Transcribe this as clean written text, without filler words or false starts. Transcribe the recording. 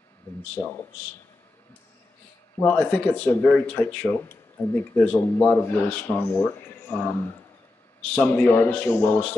themselves. Well, I think it's a very tight show. I think there's a lot of really strong work. Some of the artists are well established.